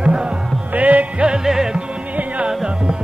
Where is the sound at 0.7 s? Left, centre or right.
Right.